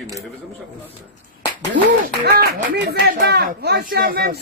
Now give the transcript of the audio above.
האלה, וזה מה שאנחנו נעשה. מי זה בא? ראש הממשלה.